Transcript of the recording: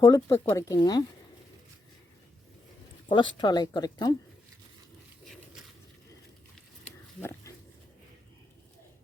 கொழுப்பை குறைக்குங்க, கொலஸ்ட்ராலை குறைக்கும்.